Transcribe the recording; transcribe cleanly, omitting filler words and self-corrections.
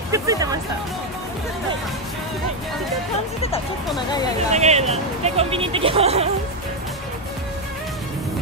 くっついてました。感じてた、結構長い間。長い間。じゃあコンビニ行ってきます。